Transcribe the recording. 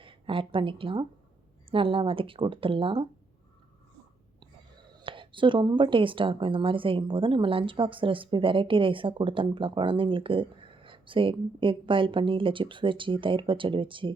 Add பண்ணிக்கலாம். நல்லா வதக்கி கொடுத்துடலாம். ஸோ ரொம்ப டேஸ்ட்டாக இருக்கும் இந்த மாதிரி செய்யும்போது. நம்ம lunch box recipe variety ரைஸாக கொடுத்து அனுப்பலாம் குழந்தைங்களுக்கு. So egg boil பண்ணி, இல்லை சிப்ஸ் வச்சு, தயிர் பச்சடி வச்சு.